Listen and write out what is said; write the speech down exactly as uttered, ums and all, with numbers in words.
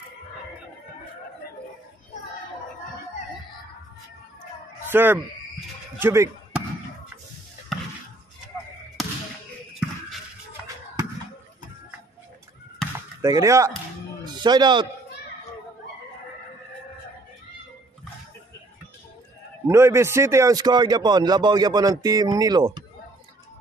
Serve, Jubic. Teka niya. Side out. Nueve City ang score gyapon. Labaw gyapon ng Team Nilo.